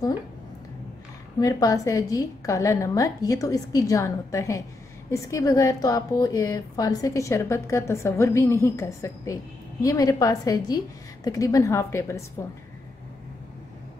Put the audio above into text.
मेरे पास है जी काला नमक, ये तो इसकी जान होता है, इसके बगैर तो आप वो फालसे के शरबत का तसव्वुर भी नहीं कर सकते। ये मेरे पास है जी तकरीबन half table spoon.